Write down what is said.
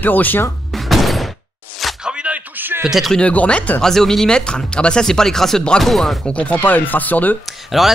Peur au chien. Peut-être une gourmette rasée au millimètre. Ah bah ça c'est pas les crasseux de Braco, hein, qu'on comprend pas une phrase sur deux. Alors là